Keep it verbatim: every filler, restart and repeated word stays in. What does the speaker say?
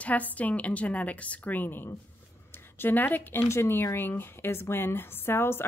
testing and genetic screening. Genetic engineering is when cells